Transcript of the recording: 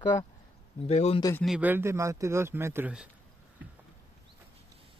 Veo un desnivel de más de 2 metros.